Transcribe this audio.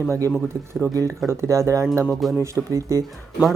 ನಿಮಗೆ ಮಗು ತೆಗೆಸಿರೋ ಗಿಲ್ಟ್ ಕಾಡುತ್ತಿದೆ. ಆದರೆ ಅಣ್ಣ ಮಗುವನ್ನು ಇಷ್ಟು ಪ್ರೀತಿ.